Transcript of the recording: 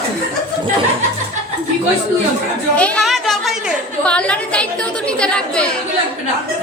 এই জল খাই দে। পার্লারের দায়িত্বও তো নিতে লাগবে।